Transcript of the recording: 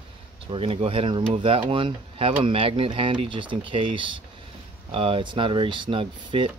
So we're going to go ahead and remove that one. Have a magnet handy just in case it's not a very snug fit.